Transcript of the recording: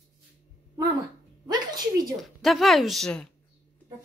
Мама, выключи видео. Давай уже.